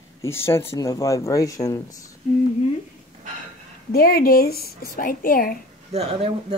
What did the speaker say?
He's sensing the vibrations. Mm-hmm. There it is. It's right there. The